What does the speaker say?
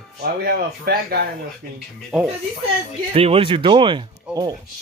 Why we have a fat guy on the screen? Oh. Because he says get. Steve, what is you doing? Oh.